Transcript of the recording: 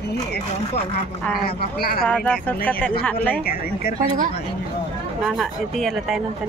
ᱟᱨ ᱥᱟᱣᱫᱟ ᱥᱟᱹᱛ ᱠᱟᱛᱮᱫ ᱱᱟᱦᱟᱜ ᱞᱮ ᱱᱚᱣᱟ ᱱᱟᱦᱟᱜ ᱤᱫᱤᱭᱟᱞᱮ ᱛᱟᱭᱱᱚᱢ ᱛᱮ᱾